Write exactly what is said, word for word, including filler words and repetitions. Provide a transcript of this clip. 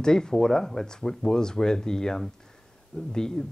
Deep water, it was where the, um, the,